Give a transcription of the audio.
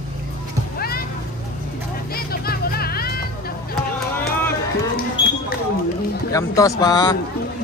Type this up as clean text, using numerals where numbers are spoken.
Yam tos pa.